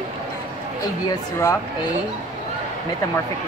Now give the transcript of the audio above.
Igneous rock, A. Metamorphic.